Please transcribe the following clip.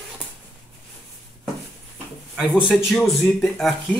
Aí você tira o zíper aqui.